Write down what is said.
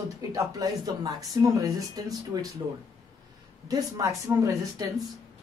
It applies the maximum resistance to its load. This maximum resistance